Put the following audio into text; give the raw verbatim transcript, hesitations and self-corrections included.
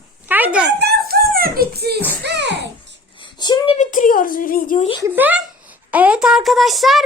Haydi. Benden sonra bitirsek. Şimdi bitiriyoruz videoyu. Ben. Evet arkadaşlar.